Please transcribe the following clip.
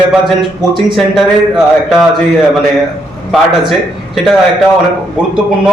ব্যাপার যে কোচিং সেন্টারের একটা যে মানে পার্ট আছে, সেটা একটা অনেক গুরুত্বপূর্ণ।